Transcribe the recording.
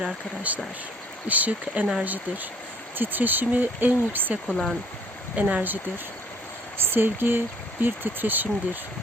Arkadaşlar. Işık enerjidir. Titreşimi en yüksek olan enerjidir. Sevgi bir titreşimdir.